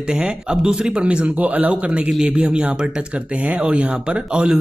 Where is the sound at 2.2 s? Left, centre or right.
Right.